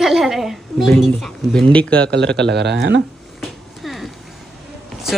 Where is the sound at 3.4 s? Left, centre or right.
Centre.